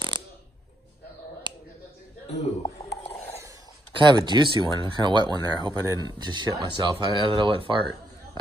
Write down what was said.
Ooh. Kind of a juicy one, kind of wet one there. I hope I didn't just shit myself. I had a little wet fart.